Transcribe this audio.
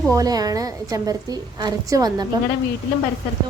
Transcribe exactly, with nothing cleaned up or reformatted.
പോലെയാണ് ചെമ്പരത്തി അരച്ച് വന്നപ്പം. നിങ്ങളുടെ വീട്ടിലും പരിസരത്തും.